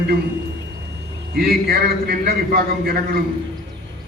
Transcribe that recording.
ഈ കേരളത്തിലെ എല്ലാ വിഭാഗം ജനങ്ങളും.